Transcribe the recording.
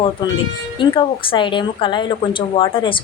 అవుతుంది. ఇంకా ఒక సైడ్ ఏమో కళాయిలో కొంచెం వాటర్ వేసి.